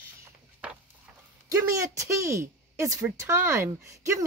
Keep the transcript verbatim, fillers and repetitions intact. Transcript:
Give me a T is for time. Give me